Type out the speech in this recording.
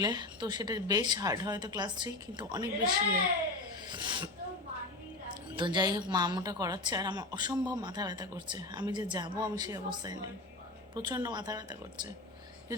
তো সেটা বেশ হার্ড, হয়তো ক্লাস 3 কিন্তু অনেক বেশি। তো যাই হোক, মা ওটা করাচ্ছে আর আমার অসম্ভব মাথা ব্যথা করছে। আমি যে যাব আমি সেই অবস্থায় নেই, প্রচণ্ড মাথা ব্যথা করছে।